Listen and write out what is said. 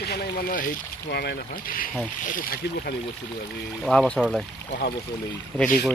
মানে ইমান হেৰি কৰা নাই নহয়। হয়। এইটো থাকিব খালি বস্তুটো আজি অহা বছৰলৈ। অহা বছৰলৈ। ৰেডি কৰি।